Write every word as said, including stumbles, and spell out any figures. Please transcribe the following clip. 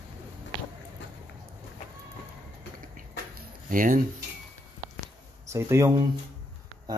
Ayan. So ito yung